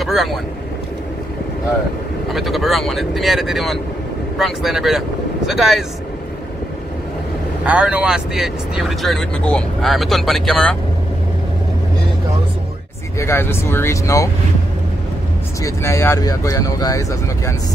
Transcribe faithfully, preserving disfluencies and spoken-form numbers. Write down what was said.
Up the wrong one. Alright. I took up the wrong one. Me I the one. Wrong line, brother. So guys, I already want to stay stay with the journey with me go home. Alright, I turn on the camera. Yeah, see there guys, we see we reach now. Straight in the yard we are going now, guys, as you can see.